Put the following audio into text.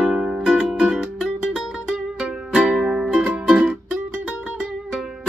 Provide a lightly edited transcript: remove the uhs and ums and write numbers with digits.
(no speech)